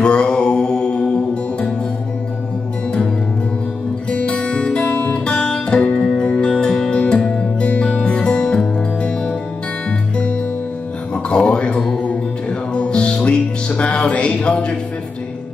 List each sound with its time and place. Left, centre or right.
0.0 s mantra: left
4.1 s music: left
7.6 s music: left
9.8 s music: left
11.2 s a sound: left
12.0 s music: left